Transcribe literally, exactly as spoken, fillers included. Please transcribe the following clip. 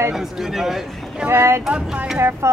Good. Careful.